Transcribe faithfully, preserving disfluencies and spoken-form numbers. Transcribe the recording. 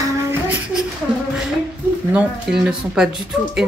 Non, ils ne sont pas du tout